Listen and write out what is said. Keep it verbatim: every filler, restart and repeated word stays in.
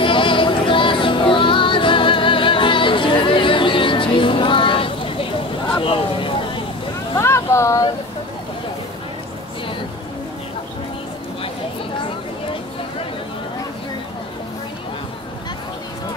Glass of water and turn into wine. Bubbles.